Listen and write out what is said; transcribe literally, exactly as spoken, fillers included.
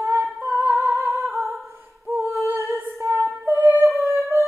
Bære, bud skal bære.